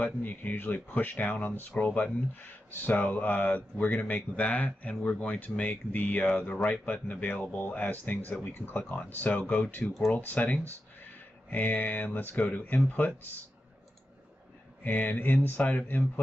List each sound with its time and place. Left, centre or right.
0.0 s speech: left
2.7 s speech: left
14.8 s speech: left